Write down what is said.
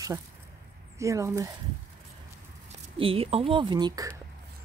Zielony. I ołownik.